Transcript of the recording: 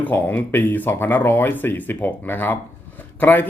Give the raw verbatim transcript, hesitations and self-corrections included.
ของปี สองพันห้าร้อยสี่สิบหก นะครับ ใคร